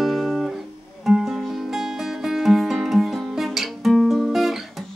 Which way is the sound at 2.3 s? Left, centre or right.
Centre.